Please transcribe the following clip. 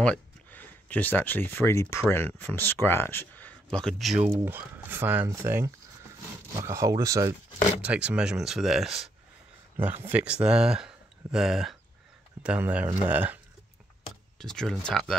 Might just actually 3D print from scratch like a dual fan thing, like a holder. So take some measurements for this, and I can fix there, there, down there and there. Just drill and tap that.